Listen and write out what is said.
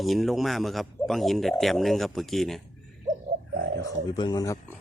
หินลงมาเมื่อครับวังหินได้แต้มหนึ่งครับเมื่อกี้เนี่ย เดี๋ยวเขาไปเบิ่งกันครับ